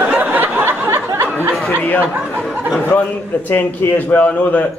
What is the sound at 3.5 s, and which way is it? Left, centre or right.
Speech, left.